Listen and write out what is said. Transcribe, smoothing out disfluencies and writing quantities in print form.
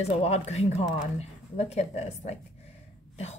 There's a lot going on. Look at this, like the